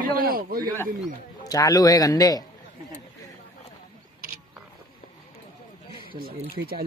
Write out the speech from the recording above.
चालू है गंदे। सेल्फी चालू।